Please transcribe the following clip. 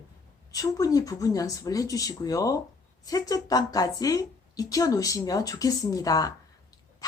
충분히 부분 연습을 해주시고요. 셋째 단까지 익혀 놓으시면 좋겠습니다.